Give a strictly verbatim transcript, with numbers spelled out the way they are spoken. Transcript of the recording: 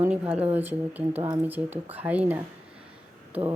ভালো হয়েছিল, কিন্তু আমি যেহেতু খাই না তো।